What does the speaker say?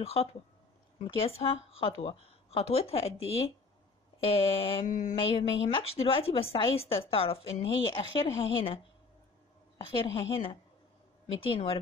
الخطوة، مقياسها خطوة، خطوتها قد إيه؟ ما يهمكش دلوقتي، بس عايز تعرف ان هي اخرها هنا 240.